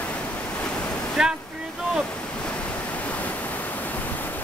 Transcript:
Сейчас приду.